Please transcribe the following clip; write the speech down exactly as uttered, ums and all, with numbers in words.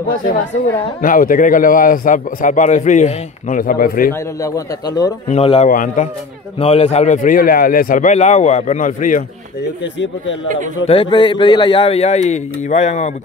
Basura. No, ¿usted cree que le va a salvar el frío? No le salva el frío. ¿No le aguanta calor? No le aguanta. No le salva el frío, le, le salva el agua, pero no el frío. Le digo que sí, porque la, la Entonces pedí, pedí la llave ya y, y vayan a